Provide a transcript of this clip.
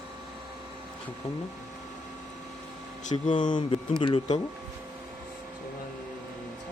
잠깐만. 지금 몇 분 돌렸다고? 지금 한.